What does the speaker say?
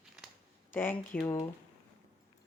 Thank you.